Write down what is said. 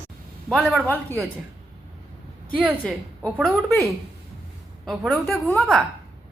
বল এবার, বল কি হয়েছে, কি হয়েছে? ওপরে উঠবি? ওপরে উঠে ঘুমাবা?